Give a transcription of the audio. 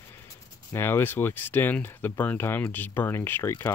Now this will extend the burn time of just burning straight copper.